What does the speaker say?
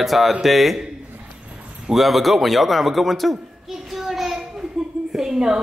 Our day. We're gonna have a good one. Y'all gonna have a good one too. Say no.